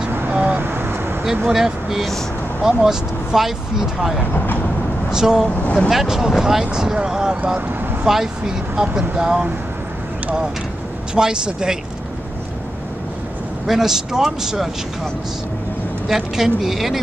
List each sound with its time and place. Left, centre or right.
0.6 s vehicle: right
1.2 s speech: centre
4.3 s speech: left
5.1 s speech: centre
5.6 s speech: left
5.9 s speech: centre
11.1 s speech: centre
13.7 s speech: centre
16.1 s speech: centre